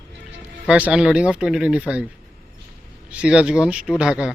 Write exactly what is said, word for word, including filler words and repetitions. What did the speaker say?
First unloading of twenty twenty five, Sirajganj to Dhaka.